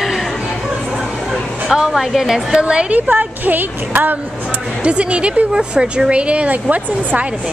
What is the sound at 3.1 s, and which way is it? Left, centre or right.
Speech, right.